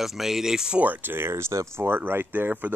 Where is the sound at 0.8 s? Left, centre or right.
Right.